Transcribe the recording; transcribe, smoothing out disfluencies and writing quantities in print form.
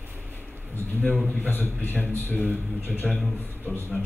Zginęło kilkaset tysięcy Czeczenów, to znaczy.